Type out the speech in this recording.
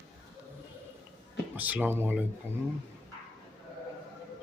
আসসালামু আলাইকুম।